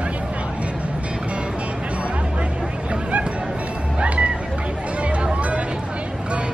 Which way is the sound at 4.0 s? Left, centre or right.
Right.